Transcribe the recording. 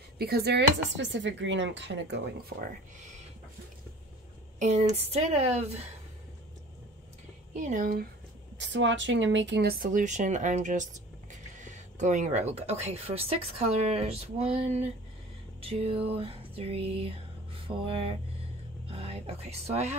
Because there is a specific green I'm kind of going for. And instead of, you know, swatching and making a solution, I'm just going rogue. Okay, for 6 colors, 1, 2, 3, 4, 5. Okay, so I have